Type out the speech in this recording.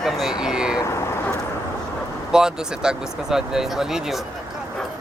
І пандуси, так би сказати, для інвалідів.